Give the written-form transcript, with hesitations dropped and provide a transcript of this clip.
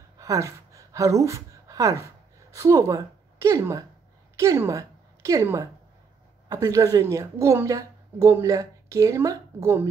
Харф, харуф, харф. Слово кельма, кельма, кельма. А предложение гомля, гомля, кельма, гомля.